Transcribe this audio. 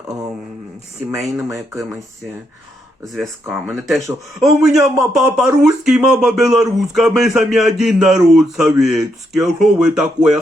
Сімейними якимись зв'язками. Не те, що «А у меня папа русский, мама белоруска, мы сами один народ советский, а что вы такое?»